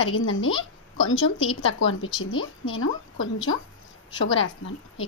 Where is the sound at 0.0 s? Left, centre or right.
Left.